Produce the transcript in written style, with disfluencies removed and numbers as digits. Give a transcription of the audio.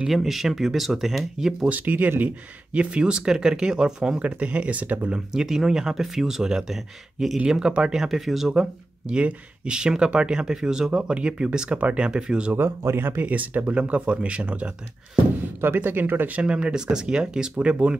Ilium, ischium, pubis होते हैं, ये पोस्टीरियरली ये फ्यूज़ कर करके और फॉर्म करते हैं एसिटाबुलम। ये तीनों यहाँ पे फ्यूज़ हो जाते हैं। ये इलियम का पार्ट यहाँ पे फ्यूज़ होगा, ये इशियम का पार्ट यहाँ पे फ्यूज़ होगा और ये प्यूबिस का पार्ट यहाँ पे फ्यूज़ होगा और यहाँ पे एसिटाबुलम का फॉर्मेशन हो जाता है। तो अभी तक इंट्रोडक्शन में हमने डिस्कस किया कि इस पूरे बोन